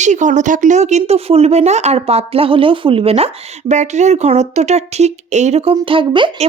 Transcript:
বেশি ঘন থাকলেও কিন্তু ফুলবে না, আর পাতলা হলেও ফুলবে না। ব্যাটারের ঘনত্বটা ঠিক এইরকম থাকবে।